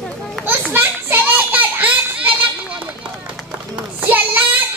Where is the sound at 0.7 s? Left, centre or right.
Right.